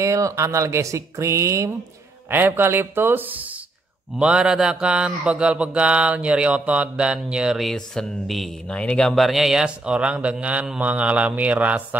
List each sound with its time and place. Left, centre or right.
0.0 s speech: right
2.3 s speech: right
4.2 s mantra: centre
7.6 s a sound: centre
8.6 s speech: centre
9.1 s a sound: centre
9.8 s mantra: centre
10.8 s speech: right